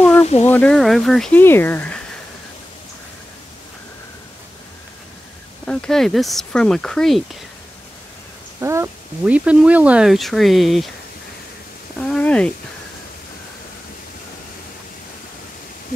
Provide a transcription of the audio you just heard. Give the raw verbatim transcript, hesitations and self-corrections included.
More water over here. Okay, this is from a creek. Up, oh, weeping willow tree. All right.